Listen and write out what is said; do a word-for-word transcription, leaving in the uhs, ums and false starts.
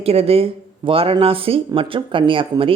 இருக்கிறது? வாரணாசி மற்றும் கன்னியாகுமரி.